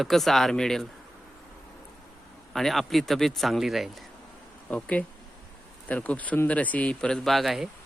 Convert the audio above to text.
सकस आहार मिळेल आणि आपली तब्येत चांगली राहील. ओके, तर खूप सुंदर अशी परसबाग आहे.